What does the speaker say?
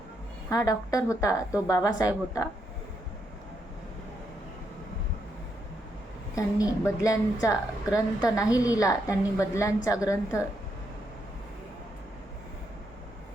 हा डॉक्टर होता, तो बाबासाहेब होता. त्यांनी बदल्यांचा ग्रंथ नाही लिहिला, त्यांनी बदल्यांचा ग्रंथ.